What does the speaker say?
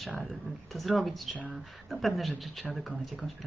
Trzeba to zrobić, trzeba, no pewne rzeczy trzeba wykonać, jakąś pracę.